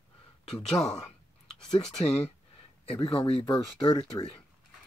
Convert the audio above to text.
to John 16, and we're going to read verse 33.